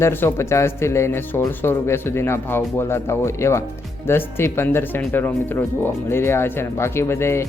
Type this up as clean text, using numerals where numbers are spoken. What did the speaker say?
1550થી લઈને 1600 રૂપિયા સુધીના ભાવ બોલાતા હોય એવા 10થી 15 સેન્ટરો મિત્રો જોવા મળી રહ્યા છે અને બાકી બધે.